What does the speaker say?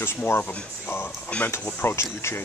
Just more of a mental approach that you change?